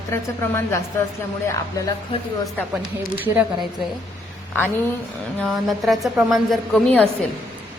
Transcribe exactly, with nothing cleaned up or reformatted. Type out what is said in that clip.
नत्राचं प्रमाण जास्त असल्यामुळे आपल्याला खत व्यवस्थापन हे उशिरा करायचं आहे आणि नत्राचं प्रमाण जर कमी असेल.